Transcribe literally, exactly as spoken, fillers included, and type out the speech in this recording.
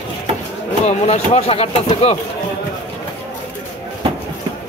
ও মনে হয় শশা কাটতেছে গো।